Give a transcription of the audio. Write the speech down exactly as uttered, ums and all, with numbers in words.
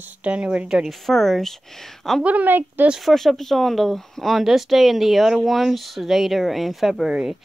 January thirty-first. I'm gonna make this first episode on the on this day and the other ones later in February.